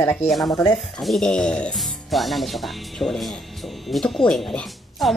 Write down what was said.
ただき山本です。かぐりです。とは何でしょうか。今日ね、そう、水戸公演がね。あ、